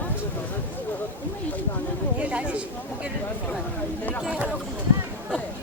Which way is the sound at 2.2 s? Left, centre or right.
Centre.